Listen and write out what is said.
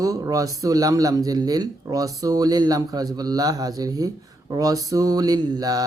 রসু লাম লাম জিল্লিল রসুলিল লাম খারাজবুল্লাহ হাজির হি রসুলিল্লাহ।